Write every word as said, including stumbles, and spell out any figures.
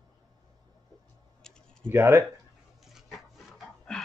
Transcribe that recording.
You got it?